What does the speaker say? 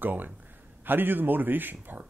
going? How do you do the motivation part?